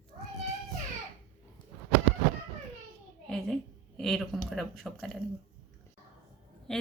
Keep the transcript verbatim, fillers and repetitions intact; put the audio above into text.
এই যে এইরকম করে সব কাটা নেব। এই।